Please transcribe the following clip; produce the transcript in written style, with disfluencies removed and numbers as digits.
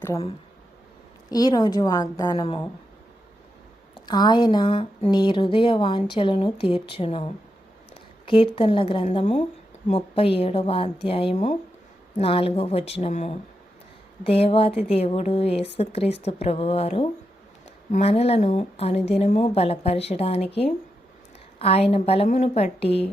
ఈరోజు వాగ్దానము: ఆయన నీ హృదయ వాంఛలను తీర్చును. కీర్తనల గ్రంథము 37వ అధ్యాయము 4వ వచనము. దేవాతి దేవుడు యేసుక్రీస్తు ప్రభువారు మనలను అనుదినము బలపరచడానికి, ఆయన బలమును బట్టి.